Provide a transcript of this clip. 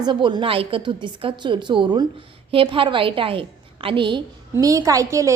माझं बोलणं ऐकत होतीस का चोरून? हे फार वाईट आहे. आणि मी काय केलं?